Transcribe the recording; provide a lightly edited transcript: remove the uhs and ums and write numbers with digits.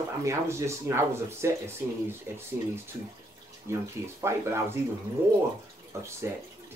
I mean, I was just, you know, I was upset at seeing these two young kids fight, but I was even more upset.